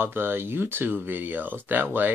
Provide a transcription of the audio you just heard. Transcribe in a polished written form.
the YouTube videos. That way,